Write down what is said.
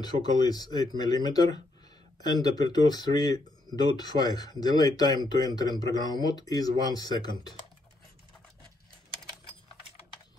Focal is 8 mm and aperture 3.5. Delay time to enter in program mode is 1 second.